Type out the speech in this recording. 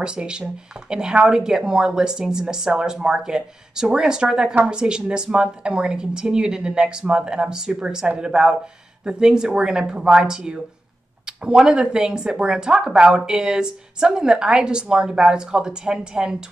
Conversation in how to get more listings in a seller's market. So we're going to start that conversation this month and we're going to continue it into next month. And I'm super excited about the things that we're going to provide to you. One of the things that we're going to talk about is something that I just learned about. It's called the 10-10-20.